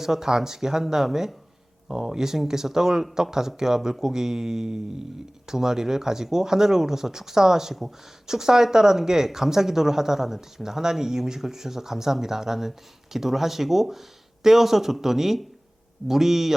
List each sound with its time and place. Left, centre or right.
0.0 s speech: centre